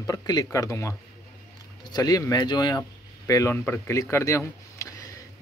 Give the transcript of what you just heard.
पर क्लिक कर दूंगा। तो चलिए मैं जो है यहाँ पे लोन पर क्लिक कर दिया हूँ।